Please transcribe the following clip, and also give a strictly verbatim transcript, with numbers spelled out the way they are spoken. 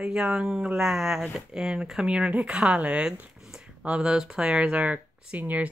A young lad in community college. All of those players are seniors.